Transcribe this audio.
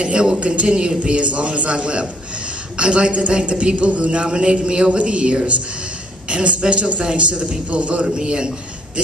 And it will continue to be as long as I live. I'd like to thank the people who nominated me over the years, and a special thanks to the people who voted me in.